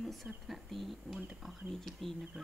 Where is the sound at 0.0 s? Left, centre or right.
Centre.